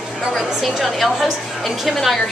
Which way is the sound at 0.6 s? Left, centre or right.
Centre.